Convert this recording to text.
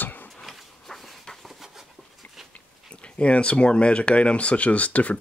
And some more magic items such as different